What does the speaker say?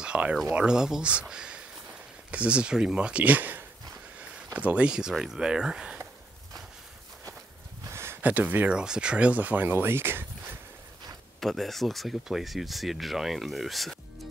Higher water levels, because this is pretty mucky, but the lake is right there. Had to veer off the trail to find the lake, but this looks like a place you'd see a giant moose.